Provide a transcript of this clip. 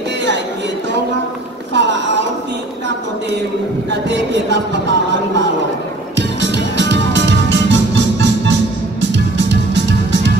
Ai ki e Tonga, Falaʻaofi, Kato Teu, kae pehē ki he kau papālangi, mālō.